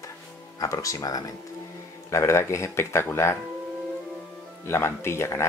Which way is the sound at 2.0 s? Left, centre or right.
Left.